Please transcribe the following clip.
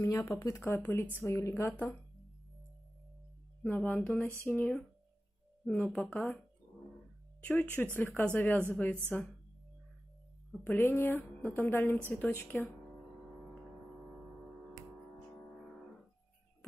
У меня попытка опылить свою легато на ванду, на синюю, но пока чуть-чуть слегка завязывается опыление на том дальнем цветочке.